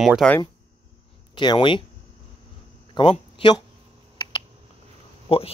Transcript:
One more time. Can we? Come on, heel. What?